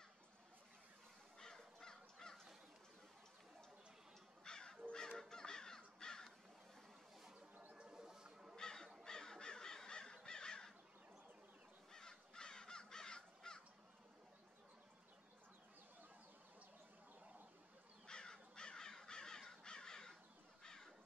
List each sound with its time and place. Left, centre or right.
1.4 s crow: centre
4.5 s crow: centre
7.7 s a sound: right
8.5 s crow: centre
11.9 s crow: centre
18.0 s crow: centre